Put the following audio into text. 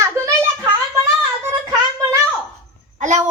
ખાધું નહીં લે, ખાવાનું બનાવો, હાલ તરત ખાવાનું બનાવો. અલ્યા.